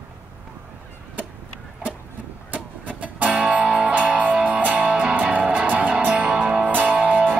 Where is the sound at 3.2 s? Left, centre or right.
Right.